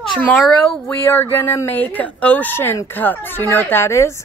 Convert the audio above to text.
Tomorrow we are gonna make ocean cups. You know what that is?